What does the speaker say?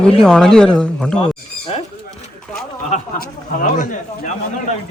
വലിയ അണലിയായിരുന്നു കണ്ടോ?